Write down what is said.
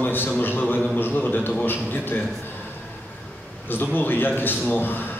Все можливе і неможливе для того, щоб діти здобули якісну